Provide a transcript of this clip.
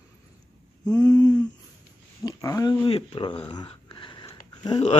아이고, 예뻐라. 아이고.